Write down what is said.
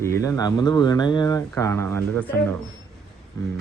നമ്മന്ന് വീണ് കഴിഞ്ഞാൽ കാണാം, നല്ല രസമുണ്ടാവും.